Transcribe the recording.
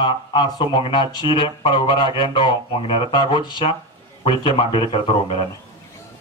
Ase omong'ina achire barabwo baragenda omong'ina ere tagochisha goika emambia ekero toroumerane.